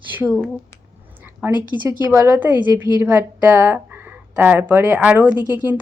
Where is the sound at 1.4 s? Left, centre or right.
Right.